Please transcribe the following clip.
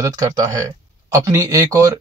मदद करता है। अपनी एक और।